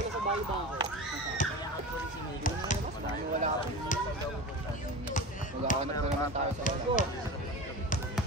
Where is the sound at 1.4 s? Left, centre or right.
Left.